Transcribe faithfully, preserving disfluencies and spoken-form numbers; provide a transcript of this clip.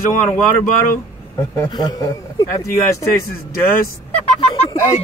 You want a water bottle? After you guys taste this dust. Hey.